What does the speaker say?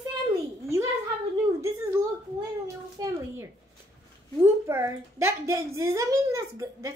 Family, you guys have a new. This is look literally whole family here. Wooper. Does that mean that's good? That's